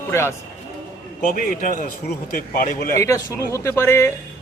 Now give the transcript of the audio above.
প্রয়াস। কবে এটা শুরু হতে পারে বলে? এটা শুরু হতে পারে।